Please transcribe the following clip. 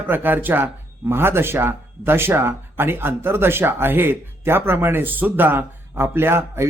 प्रकारच्या महादशा, दशा आणि अंतर्दशा आहेत, त्याप्रमाणे सुद्धा आपल्या.